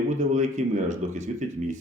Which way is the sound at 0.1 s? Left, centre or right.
Right.